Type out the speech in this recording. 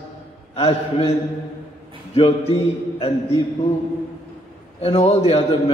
Ashwin, Jyoti and Deepu, and all the other